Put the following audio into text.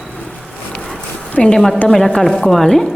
పిండి మొత్తం ఇలా కలుపుకోవాలి.